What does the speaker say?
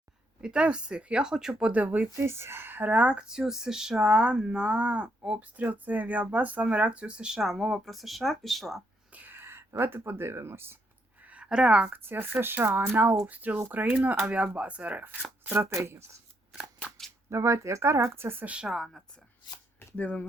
Вітаю всіх! Я хочу подивитись реакцію США на обстріл цієї авіабаз, саме реакцію США. Мова про США пішла. Давайте подивимось. Реакція США на обстріл Україною авіабази РФ. Стратегія. Давайте, яка реакція США на це? Дивимося.